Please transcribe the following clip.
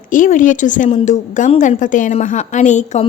ఈ వీడియో చూసే ముందు గం గణపతి నమః అని.